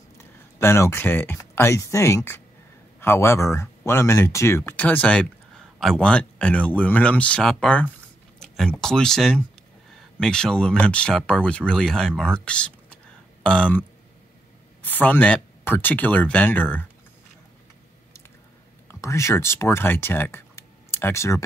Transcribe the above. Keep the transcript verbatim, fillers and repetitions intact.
Then okay. I think, however, what I'm gonna do, because I, I want an aluminum stop bar, and Kluson makes an aluminum stop bar with really high marks. Um, from that particular vendor, I'm pretty sure it's Sport High Tech, Exeter,